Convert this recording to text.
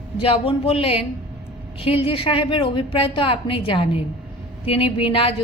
যবন বললেন, খিলজি সাহেবের অভিপ্রায় তো আপনি জানেন। তিনি বিনা